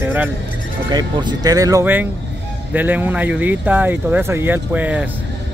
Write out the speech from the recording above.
Catedral. Ok, por si ustedes lo ven, denle una ayudita y todo eso. Y él pues